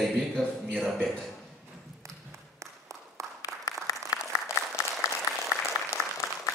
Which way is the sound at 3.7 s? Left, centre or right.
Left.